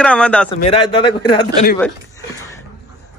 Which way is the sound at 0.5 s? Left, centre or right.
Left.